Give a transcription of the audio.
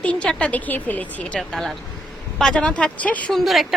3-4টা দেখিয়ে ফেলেছি এটার কালার। পাজামা থাকছে সুন্দর একটা।